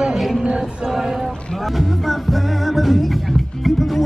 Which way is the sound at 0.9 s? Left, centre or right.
Centre.